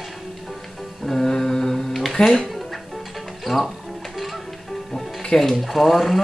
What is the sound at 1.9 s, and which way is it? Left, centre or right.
Music, centre.